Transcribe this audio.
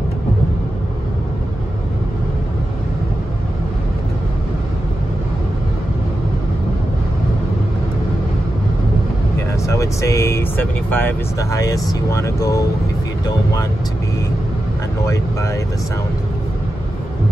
Yeah, so I would say 75 is the highest you want to go if you don't want to be annoyed by the sound.